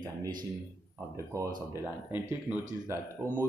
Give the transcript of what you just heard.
Incarnation of the gods of the land. And take notice that almost